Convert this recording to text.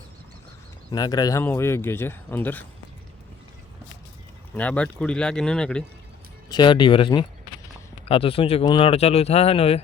નાગરાજ હામો વયો ગયો છે અંદર. ને આ બટકુડી લાગે નાનકડી છે, 2.5 વર્ષની. આ તો શું છે કે ઉનાળો ચાલુ થાય ને હવે.